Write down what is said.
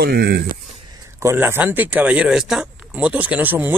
Con la Fantic Caballero esta, motos que no son muy